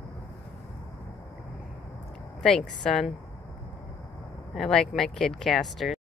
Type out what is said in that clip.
Thanks, son. I like my kid casters.